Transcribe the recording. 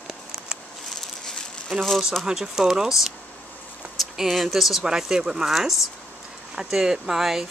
And it holds 100 photos. And this is what I did with mine. I did my